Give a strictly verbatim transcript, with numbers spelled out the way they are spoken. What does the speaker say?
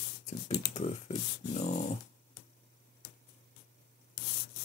It's a bit perfect. No.